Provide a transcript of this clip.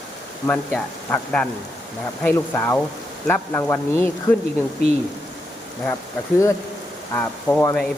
มันจะผลักดันนะครับให้ลูกสาวรับรางวัลนี้ขึ้นอีก1 ปี นะครับก็คือ พ่อแม่